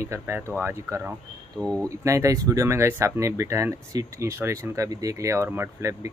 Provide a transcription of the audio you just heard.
कर पाया, तो आज ही कर रहा हूँ। तो इतना ही था इस वीडियो में गाइस। आपने बिठान सीट इंस्टॉलेशन का भी देख लिया और मड फ्लैप भी।